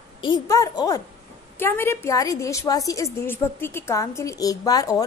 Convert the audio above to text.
एक बार और? क्या मेरे प्यारे देशवासी इस देशभक्ति के काम के लिए एक बार और?